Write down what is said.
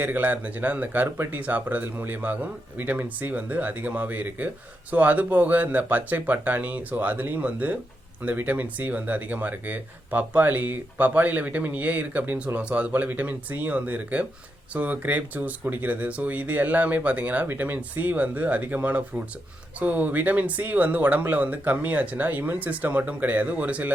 இருந்துச்சுன்னா இந்த கருப்பட்டி சாப்பிட்றது மூலியமாகவும் விட்டமின் சி வந்து அதிகமாகவே இருக்குது. ஸோ அது போக இந்த பச்சை பட்டாணி, ஸோ அதுலேயும் வந்து இந்த விட்டமின் சி வந்து அதிகமாக இருக்குது. பப்பாளியில் விட்டமின் ஏ இருக்குது அப்படின்னு சொல்லுவோம். ஸோ அது போல் விட்டமின் சியும் வந்து இருக்குது. So grape juice குடிக்கிறது, ஸோ இது எல்லாமே பார்த்தீங்கன்னா விட்டமின் சி வந்து அதிகமான fruits. So vitamin C வந்து உடம்புல வந்து கம்மியாச்சுன்னா இம்யூன் சிஸ்டம் மட்டும் கிடையாது, ஒரு சில